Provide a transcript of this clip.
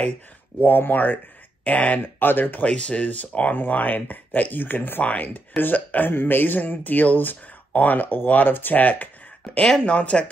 Walmart, and other places online that you can find. There's amazing deals on a lot of tech and non-tech.